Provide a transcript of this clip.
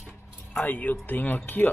Aí eu tenho aqui, ó.